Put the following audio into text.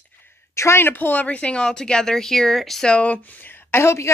Trying to pull everything all together here. So I hope you guys